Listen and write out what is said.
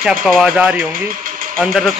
आपको आवाज़ आ रही होंगी अंदर तो।